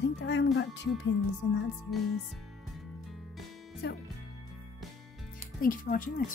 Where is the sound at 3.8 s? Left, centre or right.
Left.